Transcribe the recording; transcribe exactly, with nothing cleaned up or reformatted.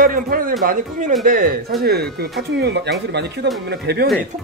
terrarium 팔레를 많이 꾸미는데 사실 그 파충류 양수를 많이 키우다 보면 배변이 네. 톡.